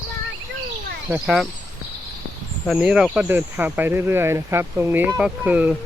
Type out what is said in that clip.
นะครับ ตอนนี้เราก็เดินทางไปเรื่อยๆนะครับ ตรงนี้ก็คือ